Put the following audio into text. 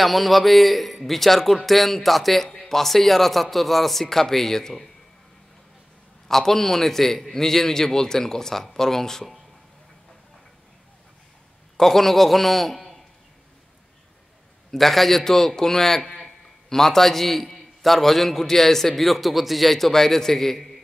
এমনভাবে বিচার করতেন, তাতে পাশে যারা থাকতো তারা শিক্ষা পেয়ে যেত। আপন মনেতে নিজে নিজে বলতেন কথা পরমহংস। কখনো কখনো দেখা যেত কোনো এক মাতাজি তার ভজন কুটিয়া এসে বিরক্ত করতে চাইতো বাইরে থেকে।